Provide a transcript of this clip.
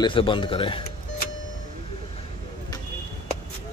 इसे बंद करें।